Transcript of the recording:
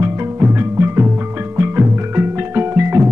(no speech)